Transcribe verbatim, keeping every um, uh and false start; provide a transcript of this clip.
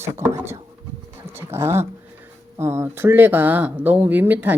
것 같죠. 제가 어, 둘레가 너무 밋밋한.